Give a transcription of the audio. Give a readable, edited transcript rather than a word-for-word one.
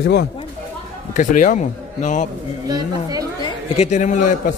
¿Sí vos? ¿Qué se lo llevamos? No, no. Es que tenemos lo de pastel.